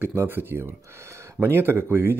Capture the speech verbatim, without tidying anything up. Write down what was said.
пятнадцать евро. Монета, как вы видите,